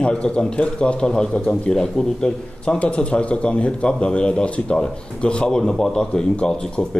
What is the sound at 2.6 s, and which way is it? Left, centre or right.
A man's voice, left.